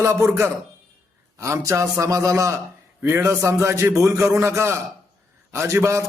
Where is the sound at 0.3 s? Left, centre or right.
Right.